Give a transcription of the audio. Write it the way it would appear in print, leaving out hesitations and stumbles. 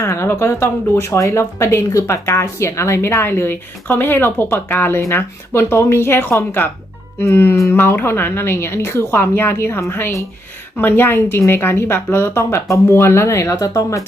อ่านแล้วเราก็จะต้องดู choice แล้วประเด็นคือปากกาเขียนอะไรไม่ได้เลย เขาไม่ให้เราพกปากกาเลยนะ บนโต๊ะมีแค่คอมกับเมาส์เท่านั้นอะไรเงี้ย อันนี้คือความยากที่ทำให้มันยากจริงๆในการที่แบบเราจะต้องแบบประมวลแล้วไหน เราจะต้องมา